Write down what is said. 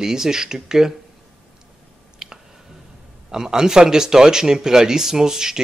Lesestücke. Am Anfang des deutschen Imperialismus steht